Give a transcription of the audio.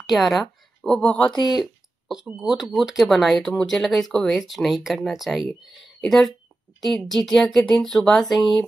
Tiara, वो बहुत ही उसको गूंथ गूंथ के बनाई, तो मुझे लगा इसको वेस्ट नहीं करना चाहिए। इधर जितिया के दिन सुबह से ही।